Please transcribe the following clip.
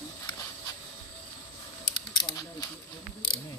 Cái này.